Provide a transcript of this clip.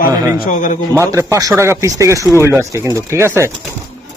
Ring সহকারে কবুতর। মাত্র 500 টাকা পিস থেকে শুরু হইলো আজকে কিন্তু, ঠিক আছে?